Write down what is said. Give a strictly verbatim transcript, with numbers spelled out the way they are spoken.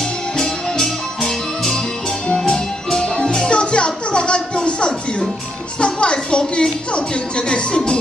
小姐对我眼中送情，送我的酥金做定情的信物。